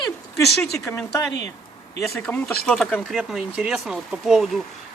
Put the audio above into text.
Пишите комментарии, если кому-то что-то конкретно интересно вот по поводу.